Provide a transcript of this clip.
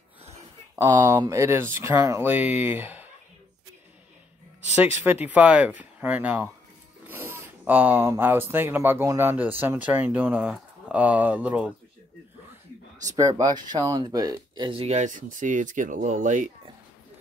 It is currently 6:55 right now. I was thinking about going down to the cemetery and doing a little spirit box challenge, but as you guys can see, it's getting a little late.